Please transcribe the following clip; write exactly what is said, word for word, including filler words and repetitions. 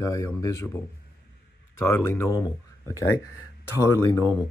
Day, I'm miserable. Totally normal, okay? Totally normal.